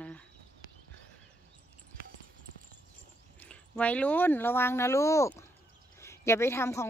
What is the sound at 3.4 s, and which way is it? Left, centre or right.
A woman's voice, centre.